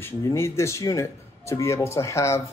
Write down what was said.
You need this unit to be able to have